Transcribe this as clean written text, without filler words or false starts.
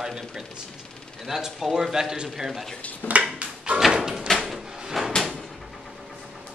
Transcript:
Write them in parentheses. And that's polar vectors and parametrics.